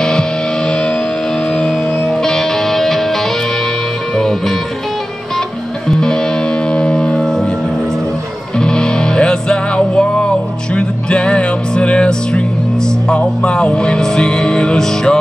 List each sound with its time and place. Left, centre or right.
0.0 s music: centre
5.9 s music: centre
8.5 s music: centre